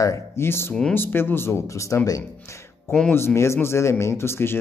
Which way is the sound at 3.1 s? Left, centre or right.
Left.